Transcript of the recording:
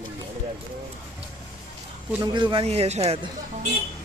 पूनम की दुकान ये है शायद।